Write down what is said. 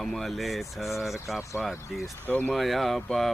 मले थर कापात दिसतो मया बाप.